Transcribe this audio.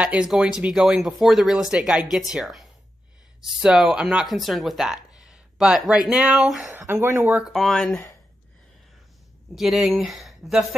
That is going to be going before the real estate guy gets here. So I'm not concerned with that. But right now I'm going to work on getting the